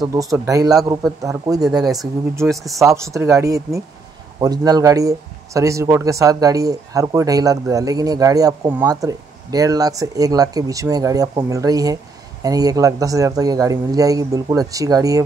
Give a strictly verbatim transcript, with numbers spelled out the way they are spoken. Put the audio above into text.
तो दोस्तों ढाई लाख रुपए हर कोई दे देगा इसकी, क्योंकि जो इसकी साफ़ सुथरी गाड़ी है, इतनी ओरिजिनल गाड़ी है, सर्विस रिकॉर्ड के साथ गाड़ी है, हर कोई ढाई लाख देगा। लेकिन ये गाड़ी आपको मात्र डेढ़ लाख से एक लाख के बीच में ये गाड़ी आपको मिल रही है, यानी एक लाख दस हज़ार तक ये गाड़ी मिल जाएगी। बिल्कुल अच्छी गाड़ी है।